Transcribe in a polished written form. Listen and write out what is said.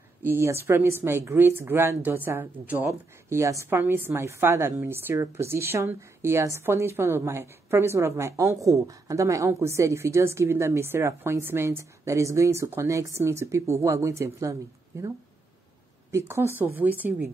He has promised my great-granddaughter job. He has promised my father ministerial position. He has promised one of my uncle. And then my uncle said, if you just give him that ministerial appointment, that is going to connect me to people who are going to employ me. You know, because of waiting we.